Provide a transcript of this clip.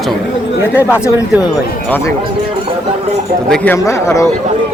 এটাই বাচ্চা করে নিতে হবে ভাই। আছে। তো দেখি আমরা আরো।